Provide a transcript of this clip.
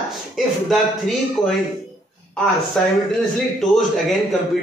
If the three coin are simultaneously tossed again.